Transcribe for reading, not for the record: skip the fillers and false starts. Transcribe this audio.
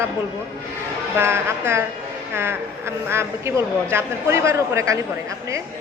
বলবো বা আপনার কি বলবো যে আপনার পরিবারের উপরে কালি পড়ে। আপনি।